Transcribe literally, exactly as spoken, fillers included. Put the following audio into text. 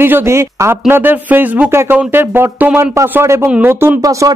যদি আপনাদের ফেসবুক অ্যাকাউন্টের বর্তমান পাসওয়ার্ড এবং নতুন পাসওয়ার্ড।